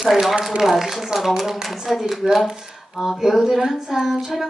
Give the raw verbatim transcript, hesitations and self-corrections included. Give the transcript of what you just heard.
저희 영화 보러 와주셔서 너무너무 감사드리고요. 어, 배우들은 항상 촬영.